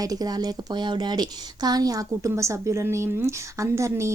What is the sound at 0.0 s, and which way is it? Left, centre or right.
A woman's voice, right.